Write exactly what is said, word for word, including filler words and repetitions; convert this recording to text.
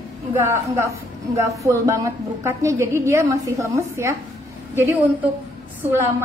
Nggak nggak nggak full banget brokatnya, jadi dia masih lemes ya. Jadi untuk sulaman.